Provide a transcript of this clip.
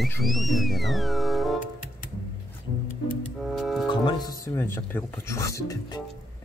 대충 이뤄줘야 되나? 가만히 있었으면 진짜 배고파 죽었을 텐데.